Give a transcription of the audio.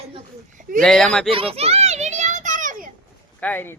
જય રામા પીર બાપુ. કાંઈ નહીં.